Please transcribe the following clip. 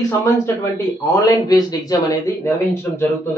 సంబంధించినటువంటి online based exam అనేది నిర్వహించడం జరుగుతుంది.